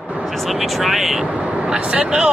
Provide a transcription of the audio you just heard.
Just let me try it. I said no.